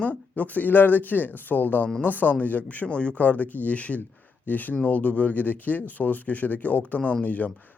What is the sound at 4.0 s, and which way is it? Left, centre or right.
Speech, left.